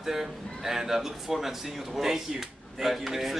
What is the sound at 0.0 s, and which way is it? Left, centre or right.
Speech, centre.